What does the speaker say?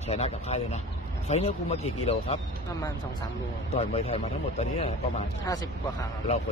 ชนะกับค่ายเลยนะ ไฟต์นี้คุมมากี่กิโลครับ ประมาณ2-3 โล ต่อยมวยไทยมาทั้งหมดตอนนี้ประมาณ 50กว่าครั้งครับ เราคน